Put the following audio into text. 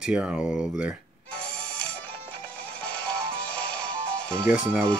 Tiara all over there. So I'm guessing now we